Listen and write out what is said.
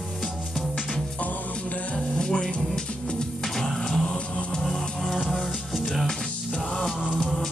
On that wing, my heart does start.